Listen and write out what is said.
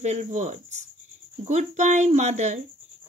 Words. Goodbye, mother.